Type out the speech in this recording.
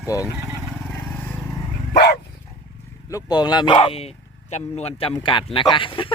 โป่ง ลูกโป่งเรามีจำนวนจำกัดนะคะ